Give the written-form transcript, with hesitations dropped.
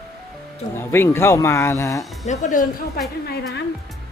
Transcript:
จอด นะวิ่งเข้ามานะฮะ แล้วก็เดินเข้าไปข้างในร้าน